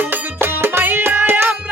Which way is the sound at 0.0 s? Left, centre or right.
Right.